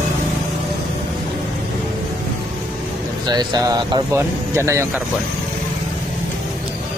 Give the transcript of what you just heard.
Dito tayo sa carbon. Diyan na yung carbon.